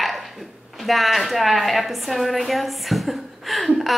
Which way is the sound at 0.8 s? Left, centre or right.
Centre.